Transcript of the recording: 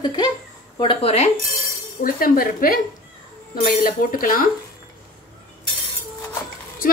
போட போகிறேன். உளுத்தம்பருப்பு நம்ம இதில் போட்டுக்கலாம். சும்மா.